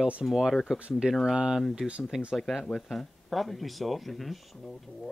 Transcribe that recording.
Some water, cook some dinner on, do some things like that with, huh? Probably so. Mm-hmm.